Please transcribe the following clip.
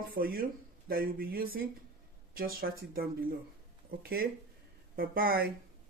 For you that you'll be using, just write it down below. Okay, bye bye.